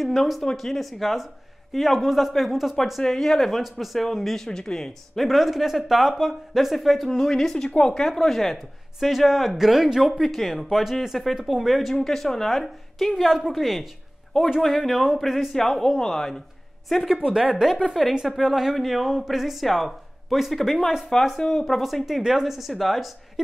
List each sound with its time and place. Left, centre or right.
0.0 s speech: centre
3.0 s speech: centre
4.5 s speech: centre
5.1 s speech: centre
8.5 s speech: centre
10.2 s speech: centre
12.0 s speech: centre
16.9 s speech: centre
17.3 s speech: centre
18.0 s speech: centre
21.1 s speech: centre
21.5 s speech: centre